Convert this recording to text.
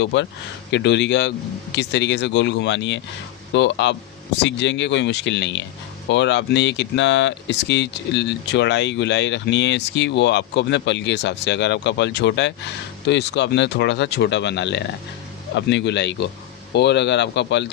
ऊपर कि डोरी का किस तरीके से गोल घुमानी है, तो आप सीख जाएंगे, कोई मुश्किल नहीं है। और आपने ये कितना इसकी चौड़ाई गुलाई रखनी है इसकी, वो आपको अपने पल के हिसाब से, अगर आपका पल छोटा है तो इसको आपने थोड़ा सा छोटा बना लेना है अपनी गुलाई को, और अगर आपका पल।